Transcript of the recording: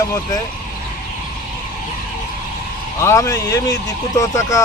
పోతే ఆమె ఏమీ దిక్కుతోచక.